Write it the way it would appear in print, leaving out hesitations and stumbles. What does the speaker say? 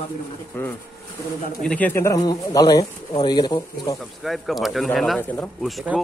ये देखिए इसके अंदर हम डाल रहे हैं और ये देखो इसका सब्सक्राइब का बटन है ना, उसको।